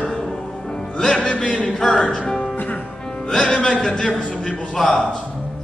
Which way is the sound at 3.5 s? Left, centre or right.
Left.